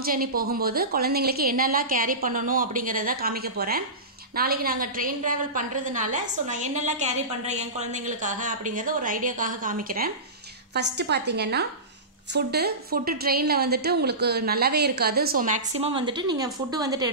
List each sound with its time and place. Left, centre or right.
0.0 s a woman's voice: right